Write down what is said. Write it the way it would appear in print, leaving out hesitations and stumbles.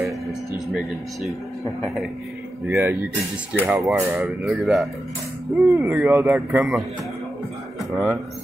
Steve's making the soup. Yeah, you can just get hot water out of it. Look at that. Ooh, look at all that crema. Huh?